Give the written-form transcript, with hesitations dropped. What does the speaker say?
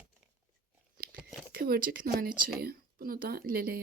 Kıvırcık nane çayı. Bunu da Lele.